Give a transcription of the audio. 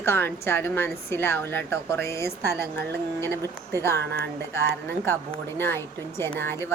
കാണിച്ചാലും മനസ്സിലാവില്ല കേട്ടോ. കുറേ സ്ഥലങ്ങളിൽ ഇങ്ങനെ വിട്ട് കാണാണ്ട്. കാരണം കബോർഡിനായിട്ടും ജനാല്.